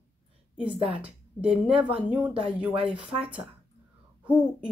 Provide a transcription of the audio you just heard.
is that they never knew that you are a fighter who